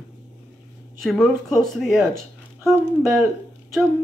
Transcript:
She moved close to the edge. Humbelt, jump.